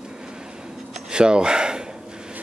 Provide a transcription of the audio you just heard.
So.